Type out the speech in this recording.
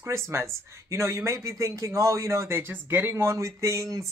Christmas. You know, you may be thinking, oh, you know, they're just getting on with things.